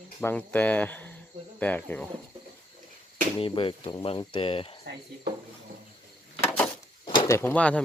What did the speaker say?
บังแต่ แตกอยู่ มีเบิกตรงบังแต่ แต่ผมว่าถ้า